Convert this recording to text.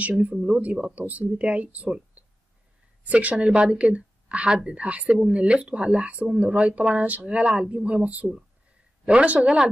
Uniform load، يبقى التوصيل بتاعي solid. ال section اللي بعد كده أحدد هحسبه من ال left ولا هحسبه من ال right. طبعا أنا شغالة على ال beam وهي مفصوله. لو أنا شغالة على.